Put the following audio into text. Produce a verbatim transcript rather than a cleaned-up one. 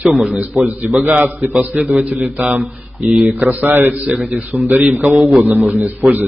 Все можно использовать, и богатство, и последователей там, и красавиц всех этих сундарим, кого угодно можно использовать.